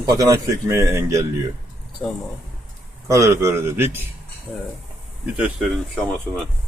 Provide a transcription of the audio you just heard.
Patinaj çekmeyi engelliyor. Tamam. Kalorifere dedik. Evet. Viteslerin şamasını.